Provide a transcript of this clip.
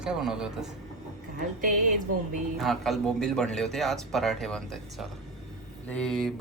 काय बनवलं होतंस? काल तेच बोंबील. हा, काल बोंबील बनले होते, आज पराठे बनतायत. चला. लय.